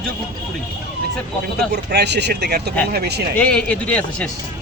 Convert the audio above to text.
Pudding দেখছেন কতটা? কিন্তু প্রায় শেষের দিকে, আর তো মনে হয় বেশি নাই। এই দুটোই আছে শেষ।